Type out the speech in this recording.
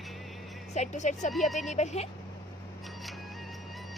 Set to set सभी available हैं।